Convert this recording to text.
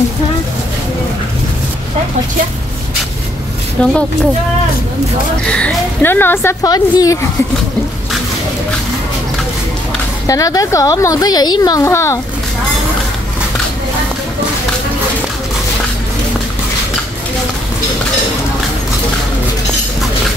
Đúng không? Nó sắp phón gì? Cho nó tới cổ mong tới giờ ít mong ha.